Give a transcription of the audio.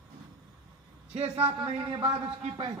6-7 महीने बाद उसकी पहचान।